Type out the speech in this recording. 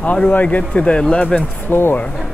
How do I get to the 11th floor?